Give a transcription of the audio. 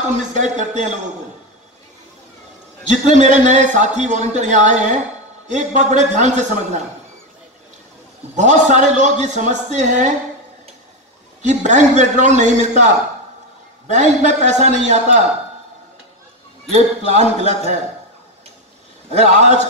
Misguide करते हैं लोगों को। जितने मेरे नए साथी वॉलंटियर यहां आए हैं, एक बात बड़े ध्यान से समझना। बहुत सारे लोग ये समझते हैं कि बैंक विड्रॉल नहीं मिलता, बैंक में पैसा नहीं आता। ये प्लान गलत है। अगर आज